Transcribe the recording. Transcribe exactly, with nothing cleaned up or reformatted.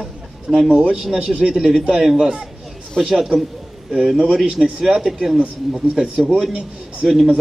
Наймолодші наші жителі, вітаємо вас з початком е, новорічних свят, яке у нас, можна сказати, сьогодні. Сьогодні ми